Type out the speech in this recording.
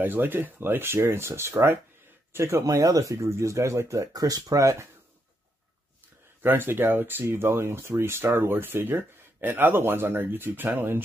Guys liked it? Like, share, and subscribe. Check out my other figure reviews, guys, like that Chris Pratt Guardians of the Galaxy Volume 3 Star-Lord figure, and other ones on our YouTube channel.